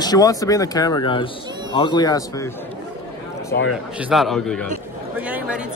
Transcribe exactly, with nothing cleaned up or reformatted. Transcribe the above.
She wants to be in the camera, guys. Ugly ass face. Sorry, she's not ugly, guys. We're getting ready.